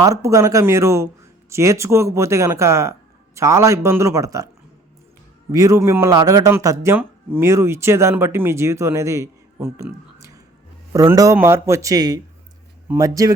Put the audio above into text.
మార్పు కనుక మీరు చేర్చుకోకపోతే కనుక చాలా ఇబ్బందులు పడతారు. వీరు మిమ్మల్ని అడగటం తథ్యం. మీరు ఇచ్చేదాన్ని బట్టి మీ జీవితం అనేది ఉంటుంది. రెండవ మార్పు వచ్చి మధ్య.